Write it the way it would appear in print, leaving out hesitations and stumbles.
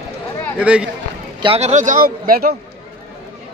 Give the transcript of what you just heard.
ये देखिए क्या कर रहे हो, जाओ बैठो।